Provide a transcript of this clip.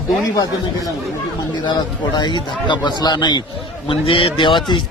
दोन्ही बाजूने गेला म्हणजे मंदिराला थोडाही धक्का बसला नाही. म्हणजे देवाची.